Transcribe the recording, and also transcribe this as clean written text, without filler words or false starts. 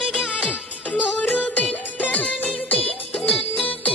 ಮೂರು ಬಿಟ್ಟ ನಿಂತಿ ನನ್ನ.